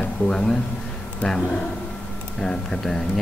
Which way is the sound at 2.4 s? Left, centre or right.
Centre.